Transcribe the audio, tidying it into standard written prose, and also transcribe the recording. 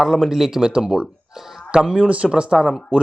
പാർലമെന്റിലേക്കും എത്തുമ്പോൾ കമ്മ്യൂണിസ്റ്റ് പ്രസ്ഥാനം ഒരു